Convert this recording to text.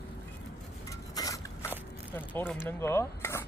돌 없는 거.